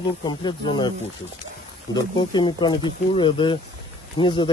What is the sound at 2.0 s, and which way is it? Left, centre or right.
Speech, centre.